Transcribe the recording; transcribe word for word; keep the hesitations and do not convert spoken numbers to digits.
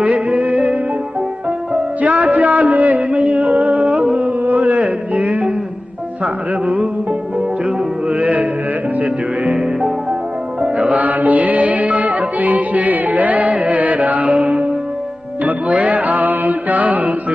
ကြားကြားလေးမယိုတဲ့ပြင်ဆရဘူးတူတဲ့အချစ်တွေကဘာမြေအသိရှိလဲရံမကွဲအောင်တောင်း။